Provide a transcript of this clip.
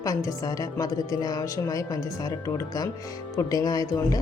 പഞ്ചസാര, മധുരത്തിന് ആവശ്യമായ പഞ്ചസാര ഇട്ട് കൊടുക്കാം. പുഡിംഗ് ആയതുകൊണ്ട്.